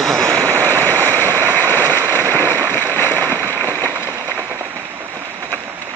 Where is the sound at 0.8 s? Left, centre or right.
Left.